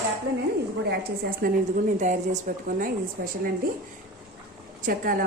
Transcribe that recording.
గ్యాప్లో నేను ఇది కూడా యాడ్ చేసేస్తున్నాను. ఇది కూడా నేను తయారు చేసి పెట్టుకున్నా. ఇది స్పెషల్ అండి, చెక్క.